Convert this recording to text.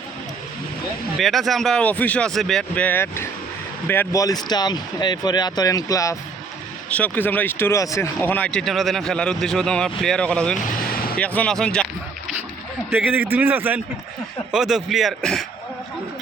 Bat আছে, আমরা অফিসও আছে bat, bat ball, stump, এরপরে আতর এন্ড ক্লাব, সব কিছু আমরা স্টোরও আছে। ওখানে IT আমরা দেন খেলার উদ্দেশ্য আমার প্লেয়ার সকল আছেন, একজন আছেন যা দেখি দেখি তুমি যাচ্ছেন ও তো প্লেয়ার।